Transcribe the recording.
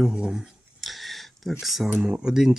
Так само один.